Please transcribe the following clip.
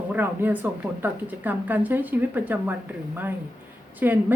ของเราเนี่ยส่งผลต่อกิจกรรมการใช้ชีวิตประจำวันหรือไม่ เช่น